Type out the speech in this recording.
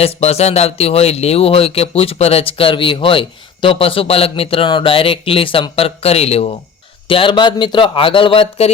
પસંદ આવતી હોય, લેવું હોય કે પૂછપરછ કરવી હોય તો પશુપાલક મિત્રનો ડાયરેક્ટલી સંપર્ક કરી લેવો. ત્યારબાદ મિત્રો, આગળ વાત કરીએ.